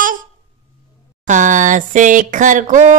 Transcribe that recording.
ख से खरगोश।